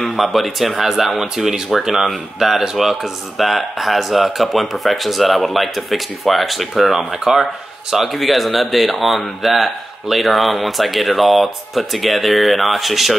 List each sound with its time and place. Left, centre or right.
0.0 s a man's voice: centre